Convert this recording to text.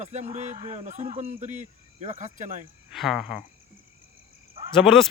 नसल्यामुळे नसून पण तरी एवढा खास चणा आहे. हां हां जबरदस्त.